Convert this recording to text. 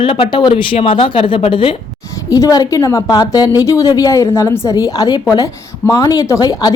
சொல்லப்பட்ட ஒரு விஷயமாக தான் கருதப்படுது. இது வரைக்கும் நம்ம பார்த்த நிதி உதவியாக இருந்தாலும் சரி, அதே போல் மானியத் தொகை.